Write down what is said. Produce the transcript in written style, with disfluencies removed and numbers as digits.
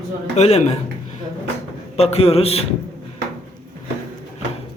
Öyle mi? Evet. Bakıyoruz.